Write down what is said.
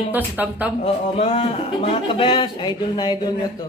Ito si Tamtam. Oo, mga kabesh, idol na idol nyo to.